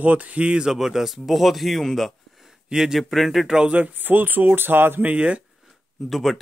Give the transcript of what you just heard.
बहुत ही ज़बरदस्त, बहुत ही उम्दा। ये जो printed trouser, full suit, साथ में ये दुपट्टा।